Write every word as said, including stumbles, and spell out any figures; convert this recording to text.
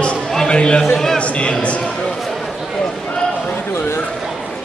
Anybody left in the stands?